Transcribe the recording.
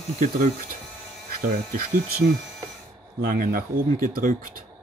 Gedrückt, steuert die Stützen, lange nach oben gedrückt.